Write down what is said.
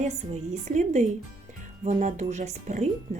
Свої сліди. Вона дуже спритна.